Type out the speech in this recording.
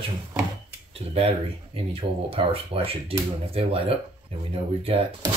To the battery, any 12 volt power supply should do, and if they light up, then we know we've got